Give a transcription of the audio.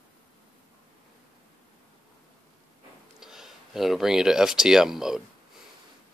And it'll bring you to FTM mode.